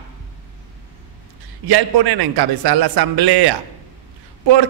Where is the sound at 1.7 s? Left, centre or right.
Right.